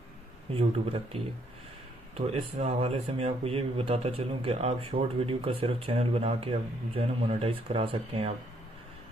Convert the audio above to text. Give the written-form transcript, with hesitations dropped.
YouTube रखती है। तो इस हवाले से मैं आपको ये भी बताता चलूँ कि आप शॉर्ट वीडियो का सिर्फ चैनल बना के जो है ना मोनेटाइज करा सकते हैं आप।